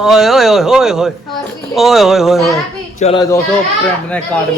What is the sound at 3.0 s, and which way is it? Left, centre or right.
Speech, centre.